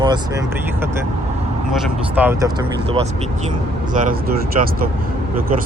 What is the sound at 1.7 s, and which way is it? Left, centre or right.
Speech, centre.